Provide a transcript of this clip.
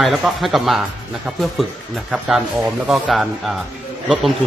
แล้วก็ให้กลับมานะครับเพื่อฝึกนะครับการออมแล้วก็การ ลดต้นทุน